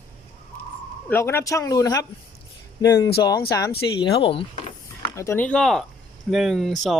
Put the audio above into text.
เราก็นับช่องดูนะครับ 1 2 3 4 นะครับผม แล้วตัวนี้ก็ 1 2